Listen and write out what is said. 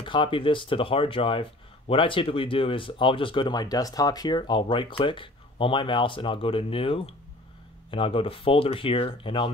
Copy this to the hard drive. What I typically do is I'll just go to my desktop here, I'll right click on my mouse and I'll go to new, and I'll go to folder here, and I'll